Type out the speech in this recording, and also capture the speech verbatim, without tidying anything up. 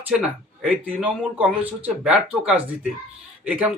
না। এই তৃণমূল কংগ্রেস হচ্ছে ব্যর্থ কাজ দিতে। এখান।